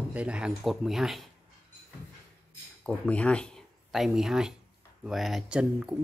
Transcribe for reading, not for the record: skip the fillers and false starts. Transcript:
Đây là hàng cột 12, cột 12, tay 12 và chân cũng.